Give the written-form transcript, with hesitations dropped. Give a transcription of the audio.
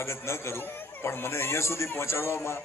સ્વાગત ન કરું, પણ મને અહીંયા સુધી પહોંચાડવામાં.